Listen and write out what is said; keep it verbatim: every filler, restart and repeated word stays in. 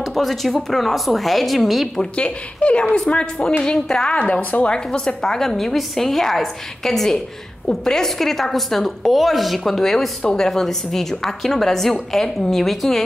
Positivo para o nosso Redmi, porque ele é um smartphone de entrada, é um celular que você paga mil e cem reais. Quer dizer, o preço que ele está custando hoje, quando eu estou gravando esse vídeo aqui no Brasil, é mil e quinhentos.